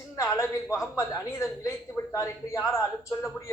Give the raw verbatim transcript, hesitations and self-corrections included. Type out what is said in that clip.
சின்ன அளவில் முகம்மது அநீதம் இழைத்து விட்டார் என்று யாராலும் சொல்ல முடியும்.